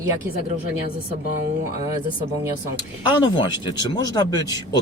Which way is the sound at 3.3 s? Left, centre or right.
Centre.